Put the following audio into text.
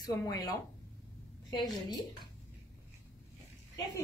Soit moins long. Très joli. Très.